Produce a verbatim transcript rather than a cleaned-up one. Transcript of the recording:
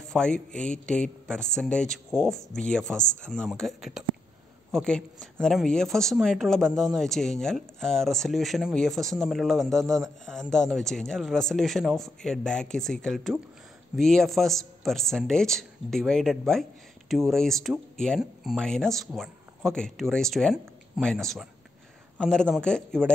Five eight eight percentage of V F S എന്ന് നമുക്ക് കിട്ടും. ഓക്കെ, അന്നേരം വി എഫ് എസുമായിട്ടുള്ള ബന്ധമെന്ന് വെച്ച് കഴിഞ്ഞാൽ, റെസൊല്യൂഷനും വി എഫ് എസും തമ്മിലുള്ള ബന്ധം എന്താ എന്താണെന്ന് വെച്ച് കഴിഞ്ഞാൽ, resolution of a D A C is equal to V F S percentage divided by two raise to n minus one. Okay, two raise to n minus one. അന്നേരം നമുക്ക് ഇവിടെ.